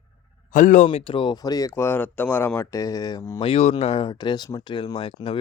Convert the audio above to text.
Hello મિત્રો, ફરી એકવાર તમારા માટે મયુરના ડ્રેસ મટીરિયલમાં એક નવી.